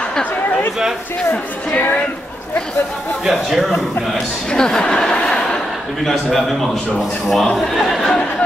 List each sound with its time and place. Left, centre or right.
3.3 s a man's voice: centre
4.5 s a man's voice: centre